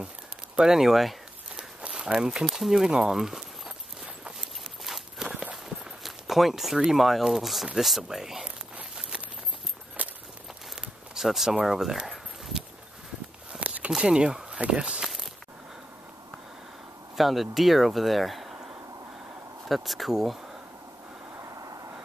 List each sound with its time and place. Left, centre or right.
0.6 s speech: centre
1.6 s walk: centre
2.1 s speech: centre
4.8 s walk: centre
5.3 s walk: centre
6.0 s speech: centre
10.0 s walk: right
11.1 s speech: centre
13.5 s walk: right
13.9 s speech: centre
17.2 s speech: centre
19.7 s speech: centre
21.4 s train: right